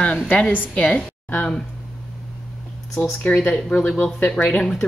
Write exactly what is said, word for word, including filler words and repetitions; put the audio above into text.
Um, that is it. Um, it's a little scary that it really will fit right in with the